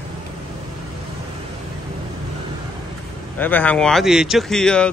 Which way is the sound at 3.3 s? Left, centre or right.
Centre.